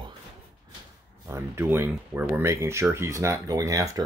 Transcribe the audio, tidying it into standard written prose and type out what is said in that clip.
I'm doing where we're making sure he's not going after